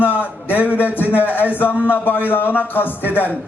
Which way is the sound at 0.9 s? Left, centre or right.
Left.